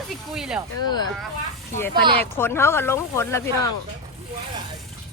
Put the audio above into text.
สิกุยแล้ว เออเขียแผนกขนเขาก็ลงขนแล้วพี่น้อง